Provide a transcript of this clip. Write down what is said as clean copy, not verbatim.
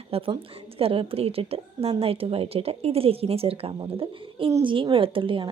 അപ്പം കറിവേപ്പില ഇട്ടിട്ട് നന്നായിട്ട് വഴറ്റിയിട്ട് ഇതിലേക്ക് ഇനി ചേർക്കാൻ പോകുന്നത് ഇഞ്ചിയും വെളുത്തുള്ളിയാണ്.